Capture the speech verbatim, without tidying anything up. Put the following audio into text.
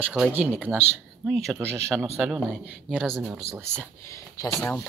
Холодильник наш. Ну ничего, тоже ж оно соленое, не размерзлось. Сейчас я вам.